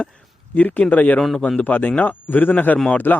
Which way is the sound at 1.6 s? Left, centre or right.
Left.